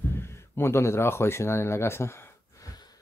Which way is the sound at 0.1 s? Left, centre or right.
Left.